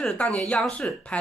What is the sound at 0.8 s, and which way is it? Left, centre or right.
Speech, left.